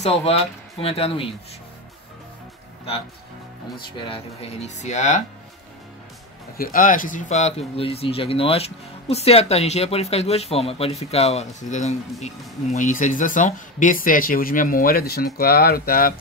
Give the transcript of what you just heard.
Salvar, vamos entrar no Windows. Tá? Vamos esperar eu reiniciar. Aqui, ah, esqueci de falar que o loadzinho diagnóstico. O certo, tá, gente? Aí pode ficar de duas formas. Pode ficar, ó, uma inicialização. B7, erro de memória, deixando claro, tá?